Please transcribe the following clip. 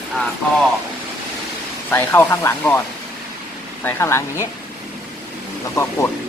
ก็ ใส่เข้าข้างหลังก่อน ใส่ข้างหลังอย่างนี้ แล้วก็กด